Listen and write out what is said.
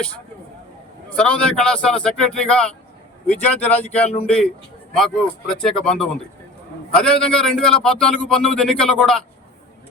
సర్వోదయ కళాశాల సెక్రటరీగా విద్యార్థి రాజకీయాల నుండి మాకు ప్రత్యేక బంధం ఉంది. అదేవిధంగా 2014-19 ఎన్నికల్లో కూడా.